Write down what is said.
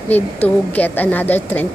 Need to get another train.